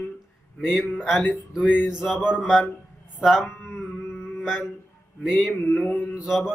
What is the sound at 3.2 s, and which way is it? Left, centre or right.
Music, centre.